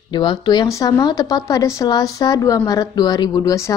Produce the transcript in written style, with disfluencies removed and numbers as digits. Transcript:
Di waktu yang sama, tepat pada Selasa 2 Maret 2021,